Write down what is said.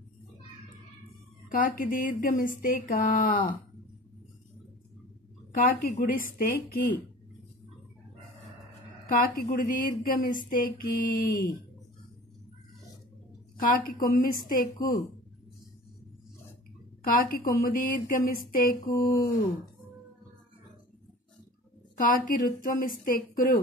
కాకి దీర్ఘమిస్తే కా, కాకి గుడిస్తే కి, కాకి గుడి దీర్ఘమిస్తే కీ, కాకి కొమ్మిస్తే కు, కాకి కొమ్ము దీర్ఘమిస్తే కూ, కాకి రుత్వమిస్తే కృ.